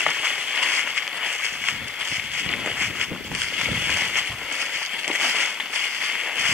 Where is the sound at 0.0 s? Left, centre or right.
Centre.